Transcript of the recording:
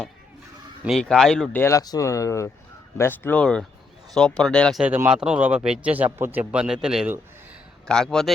మీ కాయలు deluxe బెస్ట్లో super deluxe అయితే మాత్రం రూపాయి పెంచే చెప్పొచ్చు, ఇబ్బంది అయితే లేదు. కాకపోతే.